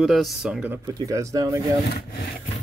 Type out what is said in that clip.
This, so I'm gonna put you guys down again.